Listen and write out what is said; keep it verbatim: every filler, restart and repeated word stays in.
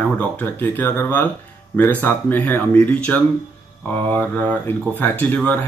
हूं डॉक्टर के के अग्रवाल, मेरे साथ में है अमीरी चंद और इनको फैटी लिवर।